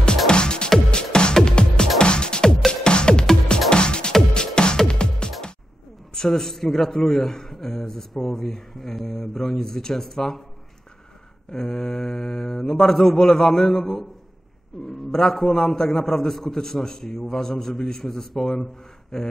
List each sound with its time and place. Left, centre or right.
0.3 s music: left
6.1 s a man's voice: centre
11.5 s a man's voice: centre
15.0 s a man's voice: centre